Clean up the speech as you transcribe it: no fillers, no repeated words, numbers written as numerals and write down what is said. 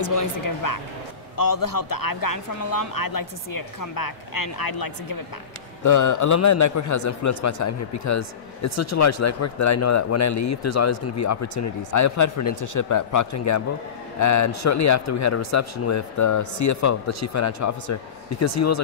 Willing to give back. All the help that I've gotten from alum, I'd like to see it come back, and I'd like to give it back. The alumni network has influenced my time here because it's such a large network that I know that when I leave, there's always going to be opportunities. I applied for an internship at Procter & Gamble, and shortly after we had a reception with the CFO, the Chief Financial Officer, because he was a